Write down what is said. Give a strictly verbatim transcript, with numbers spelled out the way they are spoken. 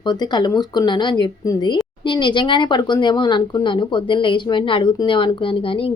పోతే కళ్ళు మూసుకున్నాను అని చెప్తుంది. నేను నిజంగానే పడుకుందేమో అని అనుకున్నాను. పొద్దున్న లేచిన వెంటనే అడుగుతుందేమో అనుకున్నాను, కానీ.